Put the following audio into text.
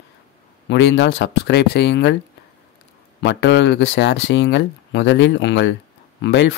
முடிந்தால் சப்ஸ்கிரைப் செய்யுங்கள், மற்றவர்களுக்கு ஷேர் செய்யுங்கள். முதலில் உங்கள் மொபைல்.